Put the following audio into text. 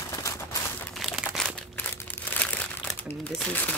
And this is